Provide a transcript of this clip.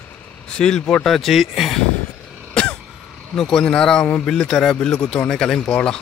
Seal போட்டாச்சு. இன்னும் கொஞ்சம் நேரம் ஆகும் பில்லு தர, பில்லு குத்தோடனே கிளம்பி போகலாம்.